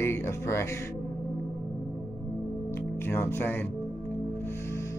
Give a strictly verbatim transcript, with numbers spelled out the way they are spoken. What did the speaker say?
Afresh. Do you know what I'm saying?